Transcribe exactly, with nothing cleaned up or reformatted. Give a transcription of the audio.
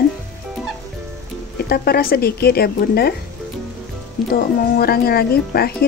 Kita peras sedikit ya bunda, untuk mengurangi lagi pahit.